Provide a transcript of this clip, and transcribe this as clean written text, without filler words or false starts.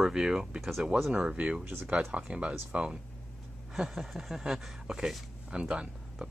Review, because it wasn't a review, it was just a guy talking about his phone. Okay, I'm done. Bye.